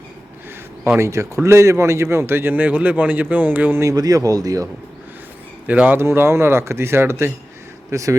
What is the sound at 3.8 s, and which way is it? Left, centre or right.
Speech, right.